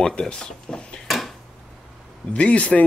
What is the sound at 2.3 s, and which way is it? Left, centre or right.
Speech, left.